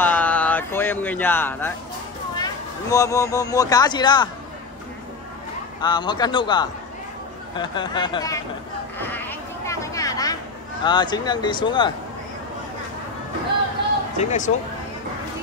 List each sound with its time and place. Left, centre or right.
0.0 s a sound: centre
2.3 s speech: centre
5.8 s speech: centre
9.0 s sheep: centre
10.8 s speech: centre
14.1 s speech: left